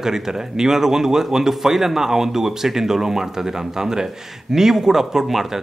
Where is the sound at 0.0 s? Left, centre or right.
Centre.